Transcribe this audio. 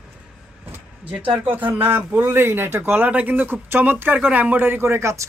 যেটার কথা না বললেই না, এটা গলাটা কিন্তু খুব চমৎকার করে এমব্রয়ডারি করে কাজ।